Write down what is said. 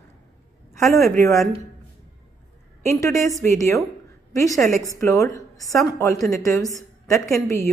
Hello everyone. In today's video, we shall explore some alternatives that can be